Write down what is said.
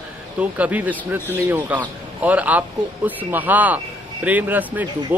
तो कभी विस्मृत नहीं होगा और आपको उस महा प्रेम रस में डुबो।